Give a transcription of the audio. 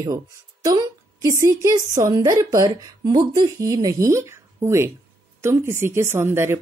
हो। तुम किसी के सौंदर्य पर मुग्ध ही नहीं हुए। तुम किसी के सौंदर्य।